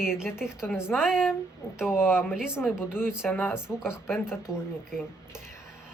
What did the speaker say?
Для тих, хто не знає, то мелізми будуються на звуках пентатоніки.